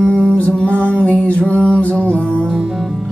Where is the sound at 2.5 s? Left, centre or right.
Centre.